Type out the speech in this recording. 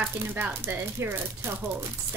Talking about the hero to hold.